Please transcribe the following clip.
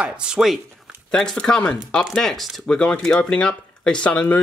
Alright, sweet. Thanks for coming. Up next, we're going to be opening up a Sun and Moon.